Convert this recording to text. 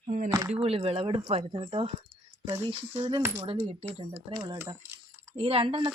അങ്ങനെ അടിപൊളി വിളവെടുപ്പായിരുന്നു കേട്ടോ. പ്രതീക്ഷിച്ചതിലും കൂടുതൽ കിട്ടിയിട്ടുണ്ട്. അത്രയേ ഉള്ളൂ കേട്ടോ. ഈ രണ്ടെണ്ണം.